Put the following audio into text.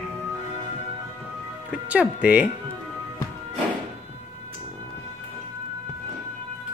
Good job, te.